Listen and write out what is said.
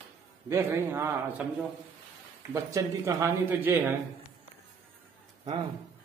देख रही? हाँ समझो, बच्चन की कहानी तो ये है। हाँ।